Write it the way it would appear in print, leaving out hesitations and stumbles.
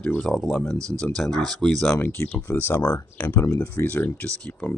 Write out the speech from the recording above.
Do with all the lemons, and sometimes we squeeze them and keep them for the summer and put them in the freezer and just keep them.